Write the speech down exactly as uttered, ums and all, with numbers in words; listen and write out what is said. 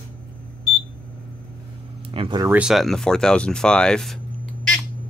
And put a reset in the four thousand five.